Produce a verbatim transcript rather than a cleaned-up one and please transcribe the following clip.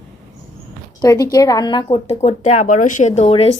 তো এদিকে রান্না করতে করতে আবারও সে দৌড়ে।